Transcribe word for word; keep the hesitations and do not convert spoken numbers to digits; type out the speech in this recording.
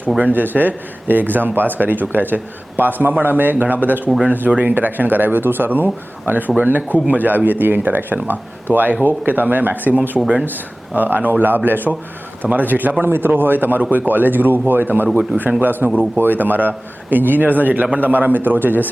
Student જે છે એ exam pass કરી ચૂક્યા છે. પાસ્ટમાં પણ અમે ઘણા બધા સ્ટુડન્ટ્સ જોડે ઇન્ટરેક્શન કરાવ્યું હતું સરનું અને સ્ટુડન્ટને ખૂબ મજા આવી હતી એ ઇન્ટરેક્શનમાં. તો I hope કે તમે મેક્સિમમ સ્ટુડન્ટ્સ આનો લાભ લેશો. તમારા જેટલા પણ મિત્રો હોય, તમારું કોઈ કોલેજ ગ્રુપ હોય, તમારું કોઈ ટ્યુશન ક્લાસનું ગ્રુપ હોય, તમારા એન્જિનિયર્સના જેટલા પણ તમારા મિત્રો છે જે.